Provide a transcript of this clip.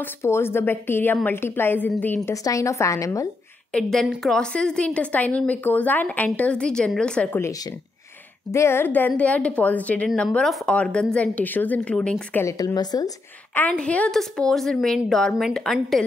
Of spores, the bacteria multiplies in the intestine of animal. It then crosses the intestinal mucosa and enters the general circulation. There, then they are deposited in number of organs and tissues, including skeletal muscles. And here the spores remain dormant until